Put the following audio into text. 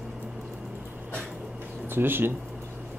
执行。